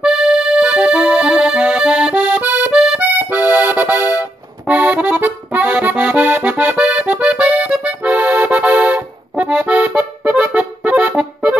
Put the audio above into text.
(no speech)